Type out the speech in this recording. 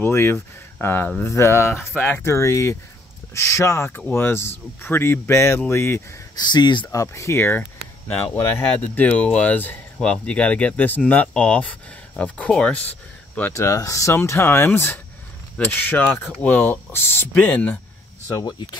Believe the factory shock was pretty badly seized up here. Now, what I had to do was, well, you got to get this nut off, of course, but sometimes the shock will spin. So what you